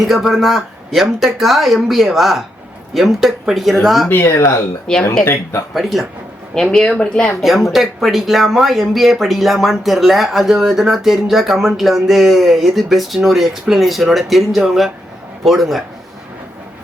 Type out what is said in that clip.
இதுக்கப்புறம் தான் எம்டெக்கா எம்பிஏவா? எம்டெக் படிக்கிறதா? எம்பிஏலாம் இல்ல, MTech. MTech தான். படிக்கலாம். எம்பிஏவும் படிக்கலாம், எம்டெக். எம்டெக் படிக்கலாமா எம்பிஏ படிக்கலாமான்னு தெரில. அது எதுனா தெரிஞ்சா கமெண்ட்ல வந்து எது பெஸ்ட்னு ஒரு எக்ஸ்பிளனேஷனோட தெரிஞ்சவங்க போடுங்க.